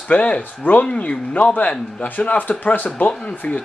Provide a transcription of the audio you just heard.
Space. Run, you knobend. I shouldn't have to press a button for you